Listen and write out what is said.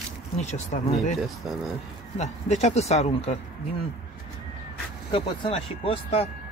Nici ăsta n-are. Nici ăsta n-are. Da, deci atât se aruncă. Din căpățâna și cu ăsta.